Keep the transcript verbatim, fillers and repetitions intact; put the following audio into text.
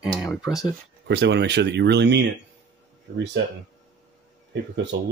And we press it. Of course, they want to make sure that you really mean it. If you're resetting. Paperclip's a